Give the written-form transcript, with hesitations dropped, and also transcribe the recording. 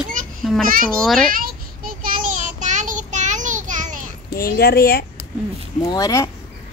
നമ്മുടെ ചോറ്, മീൻകറിയെ, മോര്.